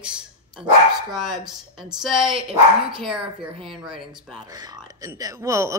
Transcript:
And subscribes and say if you care if your handwriting's bad or not. Well,